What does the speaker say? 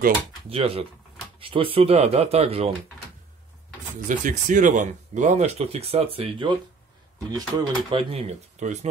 Угол держит. Что сюда, да, также он зафиксирован. Главное, что фиксация идет и ничто его не поднимет. То есть, ну,